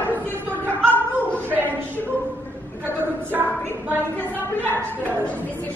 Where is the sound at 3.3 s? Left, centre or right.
Right.